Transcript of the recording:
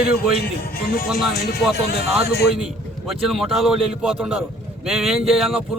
పోయింది, దున్నుకున్నాం ఎండిపోతుంది, నార్లు పోయినాయి, వచ్చిన ముఠాలు వాళ్ళు వెళ్ళిపోతున్నారు. మేమేం చేయాలన్నా.